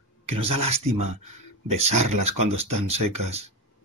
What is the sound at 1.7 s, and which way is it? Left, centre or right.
Speech, right.